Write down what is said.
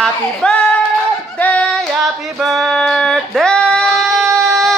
Happy birthday! Happy birthday!